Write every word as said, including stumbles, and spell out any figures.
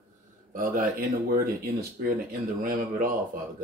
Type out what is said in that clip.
Father God, in the word and in the spirit and in the realm of it all, Father God.